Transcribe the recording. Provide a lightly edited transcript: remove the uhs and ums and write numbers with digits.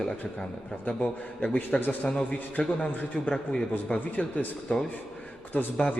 Czekamy, prawda? Bo jakby się tak zastanowić, czego nam w życiu brakuje, bo Zbawiciel to jest ktoś, kto zbawia.